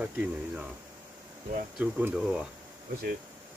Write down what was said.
较紧的，你知影？对啊。煮滚就好啊。而且。